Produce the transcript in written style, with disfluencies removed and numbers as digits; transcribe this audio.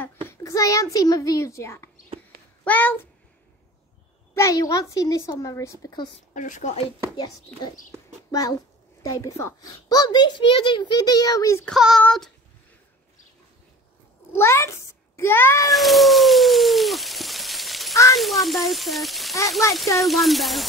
Because I haven't seen my views yet. Well, yeah, you haven't seen this on my wrist because I just got it yesterday. Well, day before. But this music video is called Let's Go! And Lambo first. Let's Go Lambo.